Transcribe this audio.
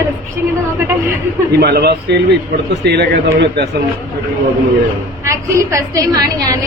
Reception ഇങ്ങനെ നോക്കട്ടെ. ഈ മലബാർ സ്റ്റൈലും ഇപ്പോഴത്തെ സ്റ്റൈലൊക്കെ തമ്മിൽ വ്യത്യാസം നോക്കുമ്പോൾ എങ്ങനെയാണ്? Actually first time ആണ് ഞാൻ.